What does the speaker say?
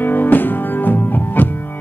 (no speech)